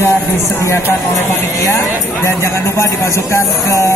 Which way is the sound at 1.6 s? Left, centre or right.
Left.